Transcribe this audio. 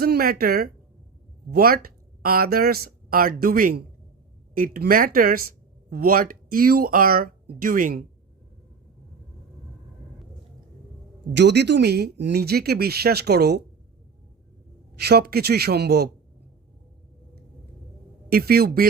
Matter what others are doing, it matters what you are doing. যদি তুমি নিজেকে বিশ্বাস করো, সব কিছুই সম্ভব। If you